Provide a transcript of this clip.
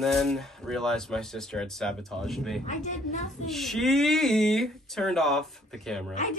Then realized my sister had sabotaged me. I did nothing. She turned off the camera. I